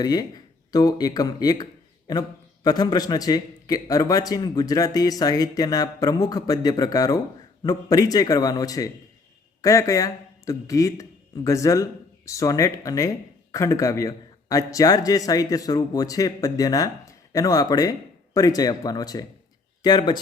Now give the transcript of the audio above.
કરીએ તો એકમ 1, એનો પ્રથમ પ્રશ્ન છે કે અર્વાચીન ગુજરાતી સાહિત્યના પ્રમુખ પદ્ય પ્રકારોનો પરિચય કરવાનો છે. કયા કયા? તો ગીત, ગઝલ, સોનેટ અને ખંડકાવ્ય. આ ચાર જે સાહિત્ય સ્વરૂપો છે પદ્યના, એનો આપણે પરિચય આપવાનો છે. ત્યાર પછી.